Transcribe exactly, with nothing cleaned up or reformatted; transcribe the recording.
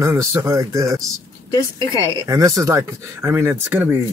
On the store like this. This, okay. And this is like, I mean, it's gonna be.